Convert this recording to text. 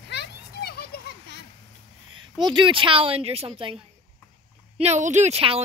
How do you do a head-to-head battle? We'll do a challenge or something. No, we'll do a challenge.